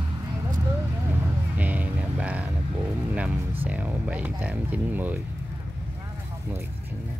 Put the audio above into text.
1, 2, 3, 4, 5, 6, 7, 8, 9, 10. 10 cánh.